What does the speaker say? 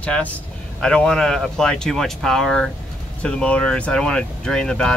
Test. I don't want to apply too much power to the motors. I don't want to drain the battery.